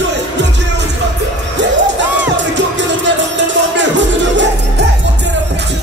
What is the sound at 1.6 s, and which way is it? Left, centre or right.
Music, right.